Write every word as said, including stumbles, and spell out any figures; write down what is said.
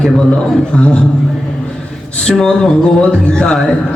কেবলম। শ্রীমদ্ ভগবত গীতায়।